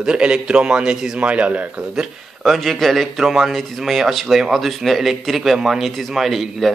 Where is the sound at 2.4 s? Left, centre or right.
Centre.